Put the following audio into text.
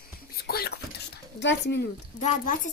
Сколько буду ждать? 20 минут. Да, 20.